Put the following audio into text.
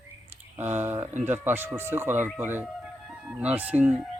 Inter pass করছে, করার পরে নার্সিং।